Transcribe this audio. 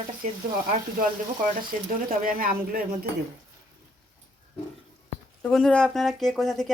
কড়াটা সেদ্ধ আর একটু জল দেবো, কড়াটা সেদ্ধ হলে তবে আমি আমগুলো এর মধ্যে দেবো। তো বন্ধুরা, আপনারা কে কোথা থেকে